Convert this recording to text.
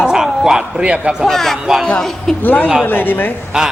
3กวาดเรียบครับสำหรับรางวัล ครับไล่มาเลยดีไหม อ่ะ